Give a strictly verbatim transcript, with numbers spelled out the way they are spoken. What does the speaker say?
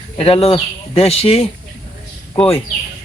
এটা হলো দেশি কই।